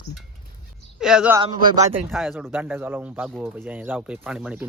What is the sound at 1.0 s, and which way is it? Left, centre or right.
Speech, centre.